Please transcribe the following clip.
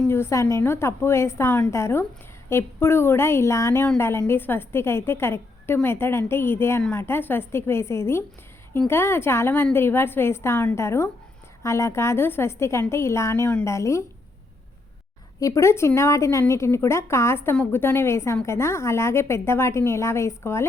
చూసాను నేను, తప్పు వేస్తూ ఉంటారు. ఎప్పుడు కూడా ఇలానే ఉండాలండి స్వస్తిక్ అయితే. కరెక్ట్ మెథడ్ అంటే ఇదే అనమాట స్వస్తిక్ వేసేది. ఇంకా చాలామంది రివర్స్ వేస్తూ ఉంటారు, అలా కాదు, స్వస్తిక్ అంటే ఇలానే ఉండాలి. ఇప్పుడు చిన్న వాటిని అన్నిటిని కూడా కాస్త ముగ్గుతోనే వేసాం కదా, అలాగే పెద్ద వాటిని ఎలా వేసుకోవాలో.